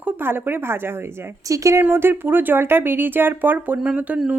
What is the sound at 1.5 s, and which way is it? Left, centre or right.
Speech, right.